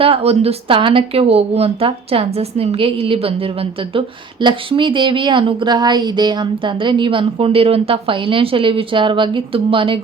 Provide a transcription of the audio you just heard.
ಒಂದು ಸ್ಥಾನಕ್ಕೆ ಹೋಗುವಂಥ ಚಾನ್ಸಸ್ ನಿಮಗೆ ಇಲ್ಲಿ ಬಂದಿರುವಂಥದ್ದು. ಲಕ್ಷ್ಮೀ ದೇವಿಯ ಅನುಗ್ರಹ ಇದೆ ಅಂತಂದರೆ ನೀವು ಅಂದ್ಕೊಂಡಿರುವಂಥ ಫೈನಾನ್ಷಿಯಲಿ ವಿಚಾರವಾಗಿ ತುಂಬಾ.